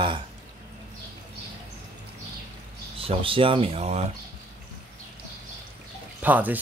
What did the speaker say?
小虾苗啊，拍这。